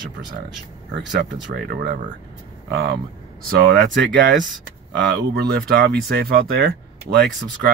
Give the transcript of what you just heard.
Percentage or acceptance rate or whatever. So that's it, guys. Uber, Lyft on, be safe out there. Like, subscribe.